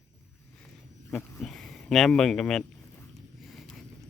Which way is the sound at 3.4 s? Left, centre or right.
Centre.